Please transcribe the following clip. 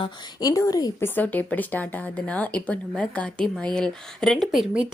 இந்த ஒரு எபிசோட் எப்படி ஸ்டார்ட் ஆகுதுன்னா, இப்போ நம்ம கார்த்தி மயில் ரெண்டு பேருமே.